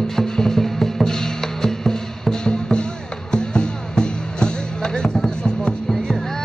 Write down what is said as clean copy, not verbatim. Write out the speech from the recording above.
Tá vendo essas motinhas aí?